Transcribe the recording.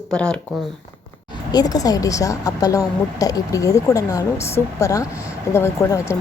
சூப்பராக இருக்கும். இதுக்கு சைட் டிஷ்ஷாக அப்பளம், முட்டை இப்படி எது கூடனாலும் சூப்பராக இதை கூட வச்சு.